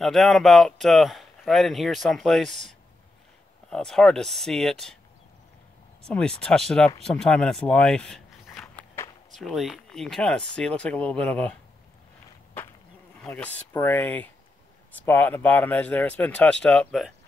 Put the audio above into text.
Now down about right in here someplace, it's hard to see it. Somebody's touched it up sometime in its life. It's really, you can kind of see, it looks like a little bit of a, like a spray spot in the bottom edge there. It's been touched up, but